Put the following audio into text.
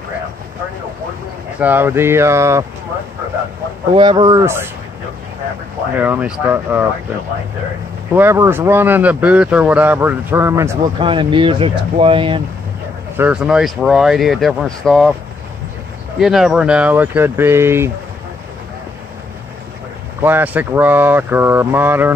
So the whoever's here, let me start. Whoever's running the booth or whatever determines what kind of music's playing. So there's a nice variety of different stuff. You never know, it could be classic rock or modern.